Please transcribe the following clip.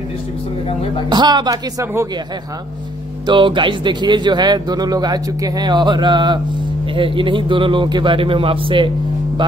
Distribution का काम है बाकी। हाँ, बाकी सब हो गया है। हाँ, तो गाइस देखिए जो है दोनों लोग आ चुके हैं और इन्हीं दोनों लोगों के बारे में हम आपसे।